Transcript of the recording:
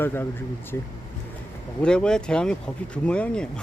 다 그러고 있지. 우레버의 대한민국 법이 그 모양이에요.